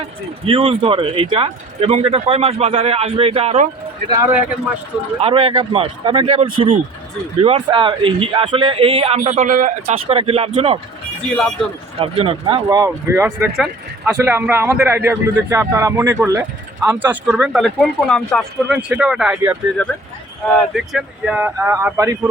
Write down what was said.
Huge ধরে এইটা। এবং এটা কয় মাস বাজারে আসবে এটা আরো? এটা আরো এক এক মাস চলবে। আরো এক আধ মাস, তার মানে কেবল শুরু। জি। ভিউয়ার্স, আসলে এই আমটা তাহলে চাষ করা কি লাভজনক? জি, লাভজনক। লাভজনক না? ওয়াও, ভিউয়ার্স দেখছেন, আসলে আমরা আমাদের আইডিয়াগুলো দেখে আপনারা মনে করলে আম চাষ করবেন, তাহলে কোন কোন আম চাষ করবেন সেটাও একটা আইডিয়া পেয়ে যাবেন। দেখছেন বারুইপুর।